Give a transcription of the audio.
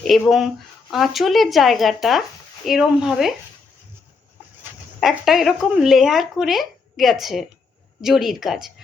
এবং আঁচলের জায়গাটা এরমভাবে একটা এরকম লেয়ার করে গেছে জরির কাজ।